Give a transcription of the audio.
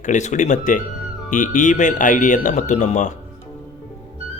ಕಳಿಸ್ಕೊಡಿ. ಮತ್ತು ಈ ಇಮೇಲ್ ಐಡಿಯನ್ನು ಮತ್ತು ನಮ್ಮ.